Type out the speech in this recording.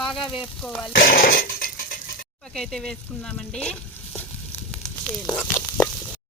బాగా వేపుకోవాలి. అయితే వేసుకుందామండి.